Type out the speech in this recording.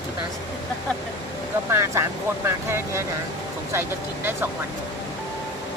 ใช่ไหม ก็มาสามคนมาแค่เนี้ยนะ สงสัยจะกินได้2 วัน